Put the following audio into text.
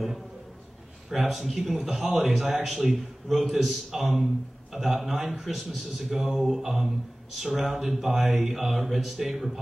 Perhaps in keeping with the holidays, I actually wrote this about 9 Christmases ago, surrounded by red state Republicans.